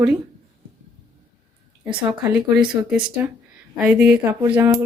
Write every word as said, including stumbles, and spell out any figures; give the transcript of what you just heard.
করি, সব খালি করি শোকেসটা। আর এদিকে কাপড় জামাগুলো।